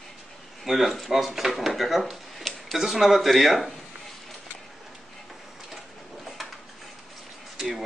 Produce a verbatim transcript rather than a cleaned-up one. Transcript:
Muy bien, vamos a empezar con la caja. Esta es una batería. Y bueno.